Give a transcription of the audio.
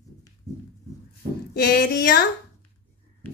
Area.